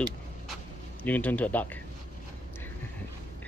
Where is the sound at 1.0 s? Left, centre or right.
Centre.